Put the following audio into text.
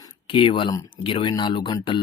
కేవలం 24 గంటల్లో.